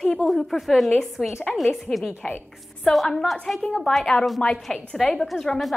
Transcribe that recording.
People who prefer less sweet and less heavy cakes. So I'm not taking a bite out of my cake today because Ramadan